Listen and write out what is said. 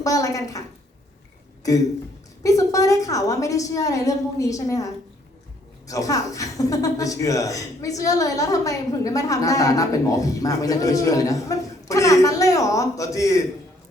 เปอร์แล้วกันค่ะ คือ พี่ซุปเปอร์ได้ข่าวว่าไม่ได้เชื่ออะไรเรื่องพวกนี้ใช่ไหมคะ ครับ ค่ะ ไม่เชื่อ ไม่เชื่อเลยแล้วทำไมถึงได้มาทำได้ หน้าตาน่าเป็นหมอผีมากไม่น่าจะไม่เชื่อเลยนะ มันขนาดนั้นเลยเหรอ ตอนที่